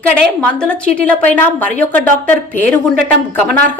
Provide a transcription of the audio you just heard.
ఇక్కడే మందుల చీటీలపైన మరి ఒక డాక్టర్ పేరు ఉండటం గమనార్హం.